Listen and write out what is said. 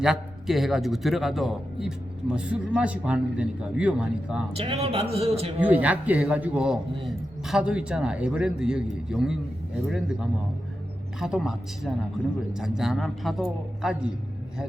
얕게 해가지고 들어가도 뭐 술 마시고 하는 데니까 위험하니까. 제발 만드세요, 제발. 이거 얕게 해가지고 파도 있잖아. 에버랜드 여기 용인 에버랜드 가면 파도 막 치잖아. 그런 걸 잔잔한 파도까지.